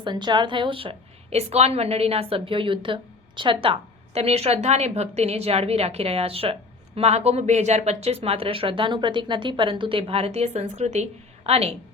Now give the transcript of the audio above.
સંચાર થયો છે. ઇસ્કોન મંડળીના સભ્યો યુદ્ધ છતાં તેમની શ્રદ્ધા અને ભક્તિને જાળવી રાખી રહ્યા છે. મહાકુંભ 2025 માત્ર શ્રદ્ધાનું પ્રતીક નથી, પરંતુ તે ભારતીય સંસ્કૃતિ અને